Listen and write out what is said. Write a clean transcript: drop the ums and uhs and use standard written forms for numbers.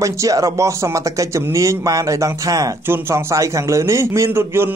បញ្ជាក់របស់សមត្ថកិច្ចជំនាញបានឲ្យដឹងថា ជនសង្ស័យខាងលើនេះមានរថយន្ត។